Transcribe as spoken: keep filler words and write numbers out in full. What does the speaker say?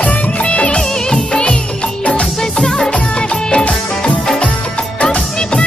में यूं बसाना है। अपने।